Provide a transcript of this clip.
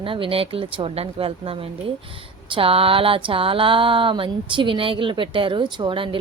వినాయకులు చూడడానికి వెళ్తున్నామండి. చాలా చాలా మంచి వినాయకులు పెట్టారు చూడండి.